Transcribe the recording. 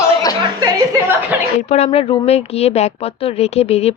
এরপর আমরা রুমে গিয়ে ব্যাগপত্র রেখে বেরিয়ে।